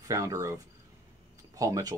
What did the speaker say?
Founder of Paul Mitchell.